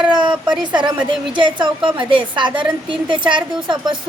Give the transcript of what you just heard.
परिसरामध्ये विजय चौकामध्ये साधारण 3 ते 4 दिवसापासून.